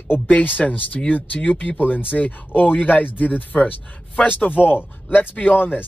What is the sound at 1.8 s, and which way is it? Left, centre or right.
A man's voice, left.